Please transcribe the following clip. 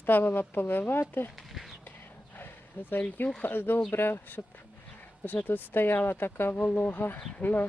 Ставила поливати, залью добре, щоб вже тут стояла така волога на.